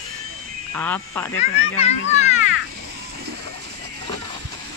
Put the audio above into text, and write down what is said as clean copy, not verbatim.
Apa dia pun nak join juga.